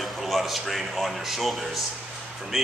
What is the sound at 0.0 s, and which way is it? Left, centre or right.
Speech, centre.